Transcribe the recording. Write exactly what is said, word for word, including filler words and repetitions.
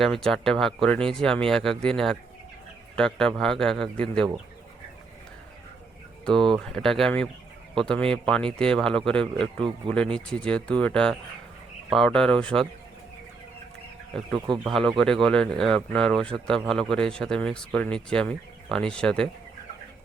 আমি চারটে ভাগ করে নিয়েছি। আমি এক এক দিন একটা একটা ভাগ এক এক দিন দেব। তো এটাকে আমি প্রথমে পানিতে ভালো করে একটু গুলে নিচ্ছি, যেহেতু এটা পাউডার ঔষধ, একটু খুব ভালো করে গলে আপনার ওষুধটা ভালো করে এর সাথে মিক্স করে নিচ্ছি আমি পানির সাথে।